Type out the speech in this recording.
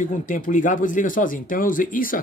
Fica um tempo ligado, depois desliga sozinho. Então eu usei isso.